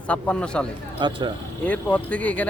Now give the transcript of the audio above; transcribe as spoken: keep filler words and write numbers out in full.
ছাপ্পান্ন সালে। আচ্ছা। এরপর থেকে এখানে।